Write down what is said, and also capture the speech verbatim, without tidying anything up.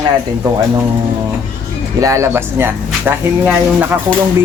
Natin kung anong ilalabas niya. Dahil nga yung nakakulong.